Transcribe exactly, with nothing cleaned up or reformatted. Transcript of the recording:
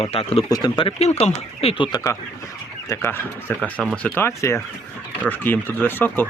Отак, допустимо, перепілкам. І тут така, така, така сама ситуація. Трошки їм тут високо.